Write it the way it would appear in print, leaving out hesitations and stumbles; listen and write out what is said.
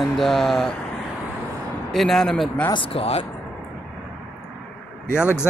And inanimate mascot, the